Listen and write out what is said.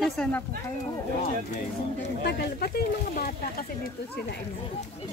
Saan na po kayo? Tagal. Pati yung mga bata kasi dito sila ina.